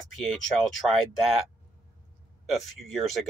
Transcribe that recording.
FPHL tried that a few years ago.